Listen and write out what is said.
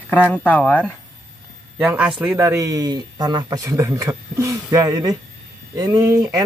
Kerang tawar yang asli dari tanah Pasundan. Ya, ini.